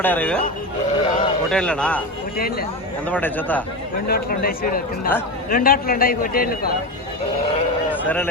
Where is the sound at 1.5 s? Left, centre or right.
Centre.